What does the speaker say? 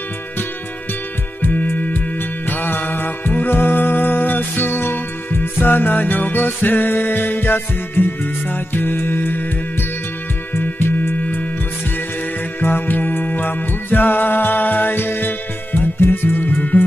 Ntakurosu sana nyogosenge asiga ibisage, useka nk'uwakubyaye ateze urugo.